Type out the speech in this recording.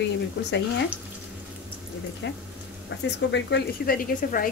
ये बिल्कुल सही है। ये देखें, बस इसको बिल्कुल इसी तरीके से फ्राई।